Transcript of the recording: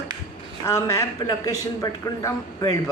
ఆ map location పట్టుకుంటాం, వెళ్ళిపోతాం.